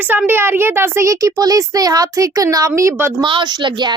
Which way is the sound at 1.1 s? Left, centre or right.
Right.